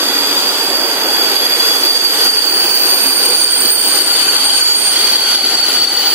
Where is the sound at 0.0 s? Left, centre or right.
Right.